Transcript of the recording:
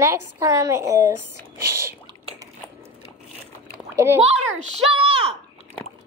Next comment is, it is Water, shut up!